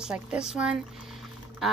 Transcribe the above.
Like this one.